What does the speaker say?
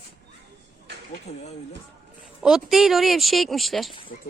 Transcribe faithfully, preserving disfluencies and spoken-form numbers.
Ot o ya öyle. Ot değil, oraya bir şey ekmişler.